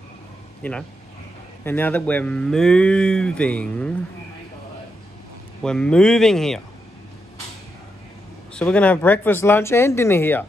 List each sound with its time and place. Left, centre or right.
0.6 s speech: centre
5.6 s speech: centre
8.5 s speech: centre